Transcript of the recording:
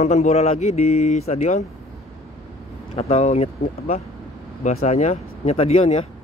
Nonton bola lagi di stadion atau apa bahasanya nyetadion ya.